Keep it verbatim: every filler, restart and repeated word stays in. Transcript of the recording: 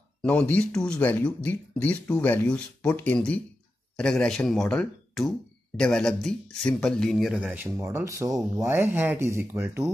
Now these two value, the, these two values put in the regression model to develop the simple linear regression model. So y hat is equal to